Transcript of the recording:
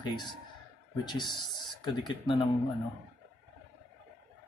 Case, which is kadikit na ng ano.